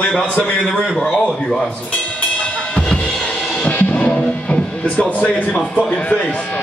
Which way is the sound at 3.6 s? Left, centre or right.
Left.